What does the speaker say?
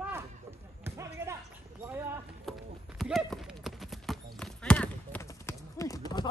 Sige!